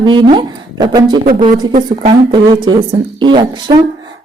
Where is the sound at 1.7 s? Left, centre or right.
Right.